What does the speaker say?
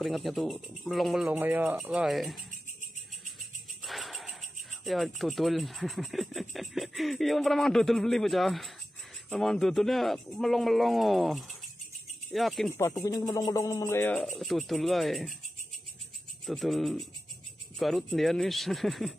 Keringatnya tuh melong-melong kayak ya dodol. Iya, pernah mangan dodol beli bocah. Mangan dodolnya melong-melong oh. Yakin batuknya melong-melong nemen kayak dodol kayak. Dodol Garut ndian wis.